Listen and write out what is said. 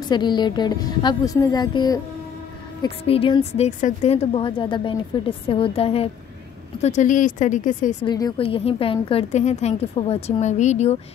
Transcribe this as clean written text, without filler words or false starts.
से रिलेटेड, आप उसमें जाके एक्सपीरियंस देख सकते हैं, तो बहुत ज़्यादा बेनिफिट इससे होता है। तो चलिए इस तरीके से इस वीडियो को यहीं पे एंड करते हैं। Thank you for watching my video.